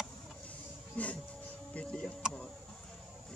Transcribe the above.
គេឌីមក។